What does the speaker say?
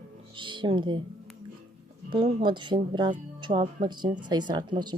Şimdi bu motifin biraz çoğaltmak için, sayısını arttırmak için.